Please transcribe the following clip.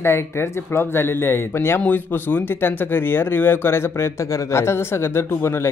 Director जे flop झालेले आहेत, पण या मूवीज पासून ते त्यांचं करिअर रिवाईव्ह करायचा प्रयत्न करत आहेत. आता जसं गदर 2 बनवलं.